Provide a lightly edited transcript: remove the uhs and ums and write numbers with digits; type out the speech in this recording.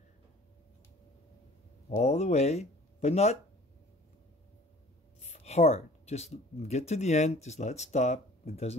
All the way, but not hard. Just get to the end, just let it stop. It doesn't.